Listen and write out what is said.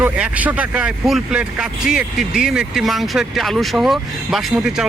100 টাকায় full plate kacchi, একটি ডিম, একটি মাংস, একটি আলু সহ বাসমতি চাউল।